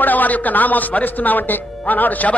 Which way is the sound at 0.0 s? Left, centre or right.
Left.